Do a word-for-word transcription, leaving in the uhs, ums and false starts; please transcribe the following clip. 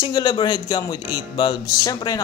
Single lever head cam with eight valves. Syempre,